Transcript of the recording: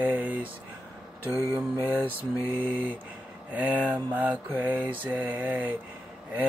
Do you miss me? Am I crazy?